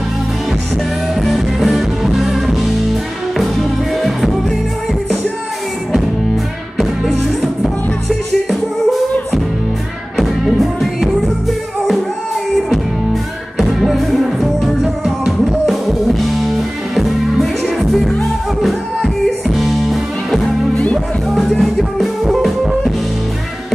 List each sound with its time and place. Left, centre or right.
1.2 s music: centre
4.0 s music: centre
6.8 s music: centre
10.1 s music: centre
13.6 s music: centre
19.4 s music: centre
20.7 s music: centre
21.4 s music: centre